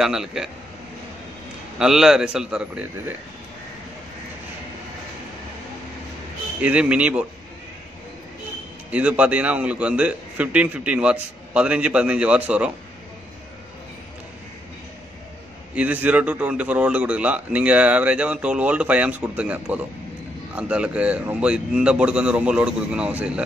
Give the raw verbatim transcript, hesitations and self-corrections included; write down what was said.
சேனலுக்கு நல்ல ரிசல்ட் தரக்கூடியது இது. இது மினி போர்ட். இது பார்த்தீங்கன்னா உங்களுக்கு வந்து fifteen fifteen watts, பதினஞ்சு பதினஞ்சு வாட்ஸ் வரும். இது zero to twenty four volt கொடுக்கலாம். நீங்கள் ஆவரேஜாக வந்து twelve volt five arms கொடுத்துங்க போதும். அந்த அளவுக்கு ரொம்ப இந்த போர்டுக்கு வந்து ரொம்ப லோடு கொடுக்கணும்னு அவசியம் இல்லை.